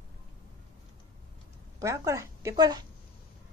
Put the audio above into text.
不要过来，别过来。